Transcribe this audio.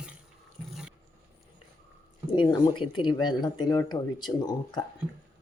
ഇനി നമുക്കിത്തിരി വെള്ളത്തിലോട്ട് ഒഴിച്ച് നോക്കാം.